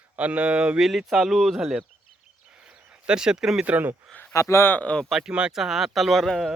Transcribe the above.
आणि वेली चालू झाल्यात. तर शेतकरी मित्रांनो, आपला पाठीमागचा हा तलवार.